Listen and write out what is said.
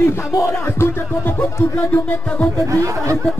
Zamora. Escucha como con tu rayo me cago de risa. Este